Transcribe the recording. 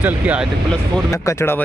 चल के आए थे, +4 में कचड़ा।